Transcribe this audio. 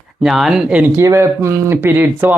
എനിക്ക് പീരീഡ്സ്.